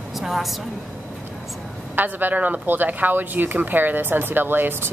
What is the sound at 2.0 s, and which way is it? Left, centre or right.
Speech, right.